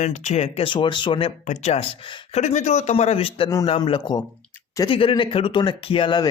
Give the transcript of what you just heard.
છે કે 1650. ખેડૂત મિત્રો, તમારા વિસ્તારનું નામ લખો, જેથી કરીને ખેડૂતોને ખ્યાલ આવે.